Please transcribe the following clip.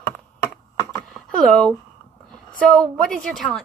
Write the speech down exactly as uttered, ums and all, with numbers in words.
Hello. So, what is your talent?